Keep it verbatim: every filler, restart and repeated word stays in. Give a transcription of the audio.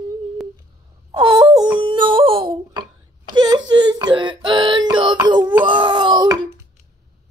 Oh no! This is the end of the world!